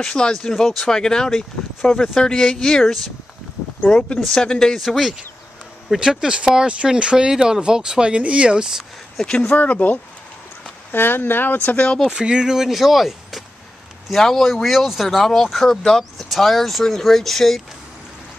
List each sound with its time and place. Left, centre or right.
0.0 s speech: centre
4.7 s speech: centre
5.9 s speech: centre
9.5 s speech: left
10.9 s speech: left
12.1 s speech: centre